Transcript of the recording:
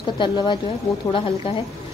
उसका तलवा जो है वो थोड़ा हल्का है।